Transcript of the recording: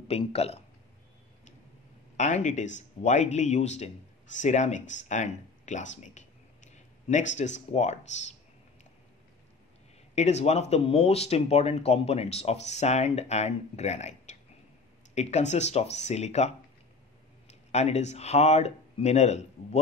Pink color. And it is widely used in ceramics and glassmaking. Next is quartz. It is one of the most important components of sand and granite. It consists of silica and it is hard mineral.